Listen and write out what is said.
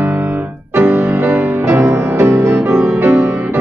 (no speech)